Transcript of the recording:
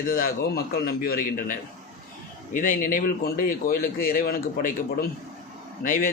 செய்ததாகவும் மக்கள் நம்பி வருகின்றனர். இதை நினைவில் கொண்டு இக்கோயிலுக்கு இறைவனுக்கு படைக்கப்படும் நைவேத்திய.